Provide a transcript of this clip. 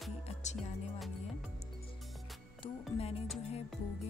ही अच्छी आने वाली है। तो मैंने जो है।